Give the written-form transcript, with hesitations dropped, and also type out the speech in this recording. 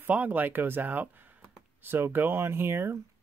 Fog light goes out. So go on here.